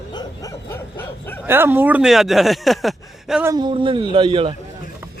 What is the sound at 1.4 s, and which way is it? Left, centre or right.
Speech, centre.